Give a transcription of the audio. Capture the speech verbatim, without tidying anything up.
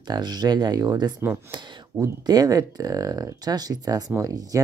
Ta želja i ovdje smo u devet čašica smo.